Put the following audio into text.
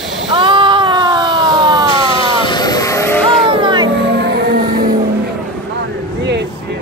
Oh! Oh my! 10.